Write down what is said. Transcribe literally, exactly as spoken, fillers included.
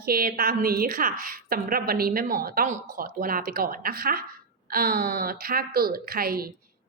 เคตามนี้ค่ะสำหรับวันนี้แม่หมอต้องขอตัวลาไปก่อนนะคะเอ่อถ้าเกิดใคร